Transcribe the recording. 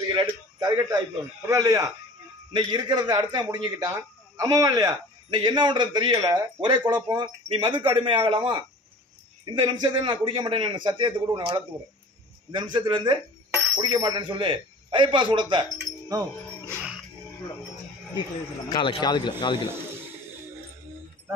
தரகட்டு ஆகி போகணும். புரியல இல்லையா? இன்னைக்கு இருக்கிறத அடுத்த முடிஞ்சுக்கிட்டான். ஆமாவா இல்லையா? இன்னைக்கு என்ன பண்றது தெரியல, ஒரே குழப்பம். நீ மதுக்கு அடிமையாகலாமா? இந்த நிமிஷத்துல நான் குடிக்க மாட்டேன்னு சத்தியத்தை கூட உன்னை வளர்த்து விடு. இந்த நிமிஷத்துல இருந்து குடிக்க மாட்டேன்னு சொல்லி பைபாஸ் உடத்த. கால் கிலோ, கால் கிலோ.